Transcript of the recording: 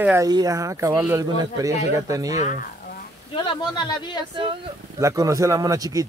Ahí, ajá, cabal, alguna experiencia que ha tenido. Yo la mona la vi así. ¿La conoció la mona chiquita?